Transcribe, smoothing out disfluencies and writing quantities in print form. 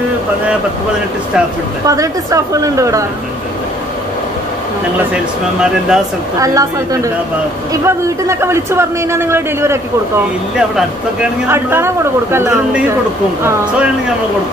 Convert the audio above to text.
10-18 staff ഉണ്ട്. 18 സ്റ്റാഫുകളുണ്ട് ഇവിടെ. ഞങ്ങളെ സെയിൽസ്മാൻമാർ എല്ലാ സ്ഥലത്തും. എല്ലാ സ്ഥലത്തും ഉണ്ട്. എല്ലാ ഭാഗത്തും. ഇപ്പൊ വീട്ടിൽ നിന്നൊക്കെ വിളിച്ചു പറഞ്ഞു കഴിഞ്ഞാൽ നിങ്ങൾ ഡെലിവറി ആക്കി കൊടുക്കോ? ഇല്ല, അവിടെ അടുത്തൊക്കെ ആണെങ്കിൽ അടുത്താണെ കൊടുക്കല്ലോ. കൊടുക്കും, കുറച്ചാണെങ്കിൽ നമ്മൾ കൊടുക്കും.